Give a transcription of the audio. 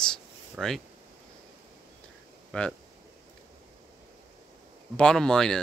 Right? But bottom line